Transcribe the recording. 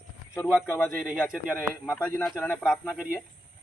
શરૂઆત કરવા જઈ રહ્યા છે, ત્યારે માતાજીના ચરણે પ્રાર્થના કરીએ.